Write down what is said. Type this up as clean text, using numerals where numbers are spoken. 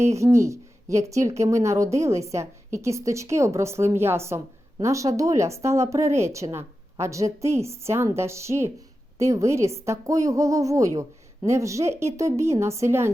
Гній, як тільки ми народилися і кісточки обросли м'ясом, наша доля стала приречена. Адже ти, Сцян Даші, ти виріс такою головою. Невже і тобі на селянську